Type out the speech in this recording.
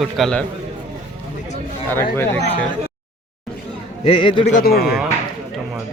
Colour. আরেক ভাই দেখছে। এই দুটি কত পড়বে?